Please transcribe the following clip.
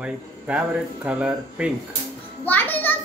My favorite color pink. What is your